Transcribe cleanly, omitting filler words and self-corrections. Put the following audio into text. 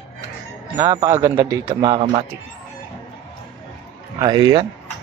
Napakaganda dito mga kamatik. Ayan.